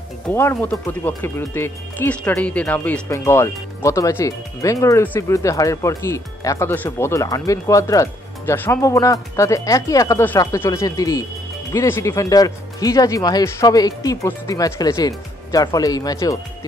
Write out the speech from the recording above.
গোয়ার মতো প্রতিপক্ষের বিরুদ্ধে কী স্ট্র্যাটেজিতে নামবে ইস্টবেঙ্গল? গত ম্যাচে বেঙ্গালুরু এফসির বিরুদ্ধে হারের পর কি একাদশে বদল আনবেন কুয়াদ্রাত? যা সম্ভাবনা তাতে একই একাদশ রাখতে চলেছেন তিনি। বিদেশি ডিফেন্ডার হিজাজি মাহের সবে একটি প্রস্তুতি ম্যাচ খেলেছেন, যার ফলে এই ম্যাচেও তিনি